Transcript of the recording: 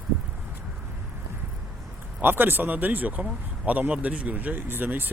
Afganistan'da deniz yok ama adamlar deniz görünce izlemeyi seviyor.